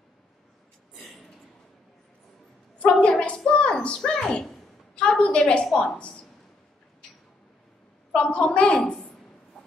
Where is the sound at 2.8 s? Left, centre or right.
Centre.